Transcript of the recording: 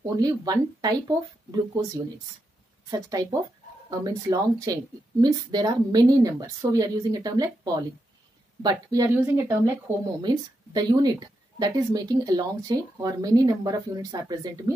Only one type of glucose units. Such type of means long chain, means there are many numbers. So we are using a term like poly. But we are using a term like homo, means the unit that is making a long chain or many number of units are present.